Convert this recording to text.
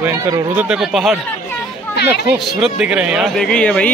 भयंकर। और उधर देखो पहाड़ कितना खूबसूरत दिख रहे हैं यार। दे गई है भाई।